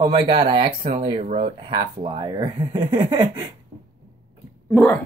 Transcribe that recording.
Oh my god, I accidentally wrote half liar.